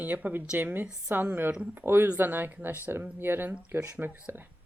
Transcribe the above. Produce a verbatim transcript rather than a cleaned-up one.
Yapabileceğimi sanmıyorum. O yüzden arkadaşlarım, yarın görüşmek üzere.